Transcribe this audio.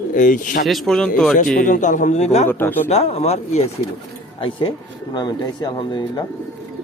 এই শেষ পর্যন্ত আর কি শেষ পর্যন্ত আলহামদুলিল্লাহ কবুতরটা কবুতরটা আমার ইয়ে ছিল, আইসে টুর্নামেন্টে আইসে আলহামদুলিল্লাহ।